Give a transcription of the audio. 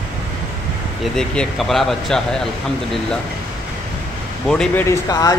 ये देखिए कबरा बच्चा है अल्हम्दुलिल्लाह। बॉडी वेट इसका आज।